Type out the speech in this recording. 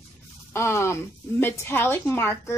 metallic marker.